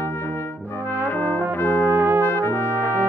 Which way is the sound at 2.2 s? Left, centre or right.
Left.